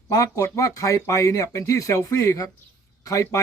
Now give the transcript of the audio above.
ปรากฏว่าใครไปเนี่ยเป็นที่เซลฟี่ครับ ใครไป